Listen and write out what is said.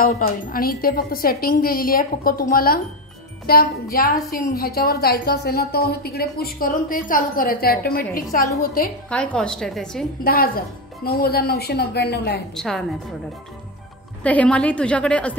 Out oil आणि इथे फक्त सेटिंग दिलेली आहे. फक्त तुम्हाला त्या ज्या सिम ह्याच्यावर जायचं असेल ना, तो तिकडे पुश करून ते चालू करायचं, ऑटोमॅटिक चालू होते. काय कॉस्ट आहे त्याची? 10,000, 9,999ला आहे. छान आहे प्रोडक्ट. तर हेमाली, तुझ्याकडे असे